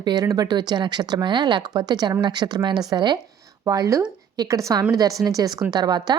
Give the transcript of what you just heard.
పేరుని బట్టి వచ్చే నక్షత్రమైనా లేకపోతే జన్మ నక్షత్రమైనా సరే వాళ్ళు ఇక్కడ స్వామిని దర్శనం చేసుకున్న తర్వాత.